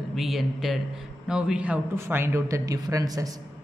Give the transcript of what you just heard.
We entered. Now we have to find out the differences.